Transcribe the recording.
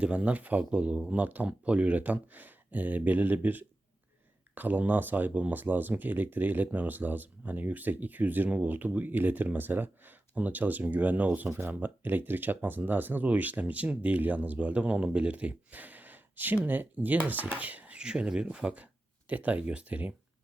Eldivenler farklı olur. Onlar tam poliüretan, belirli bir kalınlığa sahip olması lazım ki elektriği iletmemesi lazım. Hani yüksek 220 voltu bu iletir mesela. Onunla çalışım güvenli olsun falan, elektrik çarpmasın derseniz o işlem için değil yalnız böyle. Bunu onu belirteyim. Şimdi gelirsek şöyle bir ufak detay göstereyim.